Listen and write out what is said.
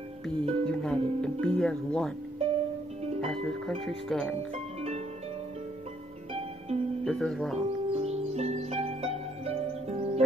Be united and be as one as this country stands. This is wrong.